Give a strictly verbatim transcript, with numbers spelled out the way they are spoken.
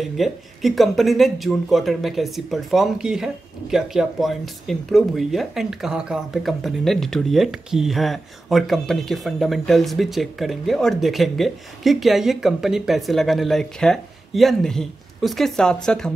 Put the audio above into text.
कि कंपनी ने जून क्वार्टर में कैसी परफॉर्म की है, क्या क्या पॉइंट्स इंप्रूव हुई है एंड कहाँ कहाँ पे कंपनी ने डिटोरिएट की है, और कंपनी के फंडामेंटल्स भी चेक करेंगे और देखेंगे कि क्या ये कंपनी पैसे लगाने लायक है या नहीं। उसके साथ साथ हम।